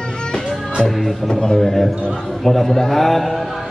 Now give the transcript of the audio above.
Dari teman-teman WWF. Mudah-mudahan.